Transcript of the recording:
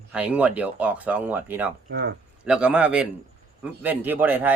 ให้งวดเดียวออกสองงวดพี่น้อง แล้วก็มาเว้นที่บ่ได้ทาย